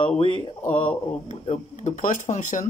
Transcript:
The first function.